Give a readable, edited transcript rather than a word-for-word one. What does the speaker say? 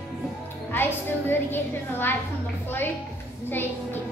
I still gonna give him a like from the flu so he can get.